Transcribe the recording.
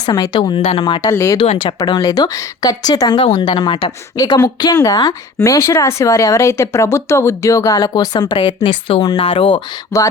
అయితే ఉందన్నమాట. లేదు అని చెప్పడం లేదు, ఖచ్చితంగా ఉందన్నమాట. ఇక ముఖ్యంగా మేషరాశి వారు ఎవరైతే ప్రభుత్వ ఉద్యోగాల కోసం ప్రయత్నిస్తూ ఉన్నారో వారు